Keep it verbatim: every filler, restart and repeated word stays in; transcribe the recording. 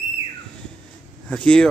Aquí.